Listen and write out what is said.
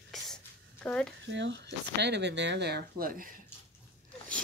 Good. Well, it's kind of in there. There, look.